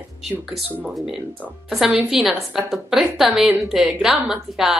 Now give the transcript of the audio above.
più che sul movimento. Passiamo infine all'aspetto prettamente grammaticale.